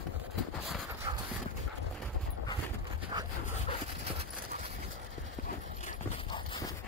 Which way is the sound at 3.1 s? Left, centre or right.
Centre.